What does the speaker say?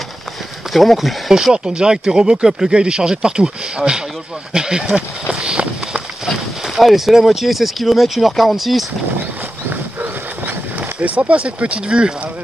C'était vraiment cool. Au short, on dirait que t'es Robocop, le gars il est chargé de partout. Ah ouais, ça rigole pas. Allez, c'est la moitié, 16 km, 1h46. Et sympa cette petite vue.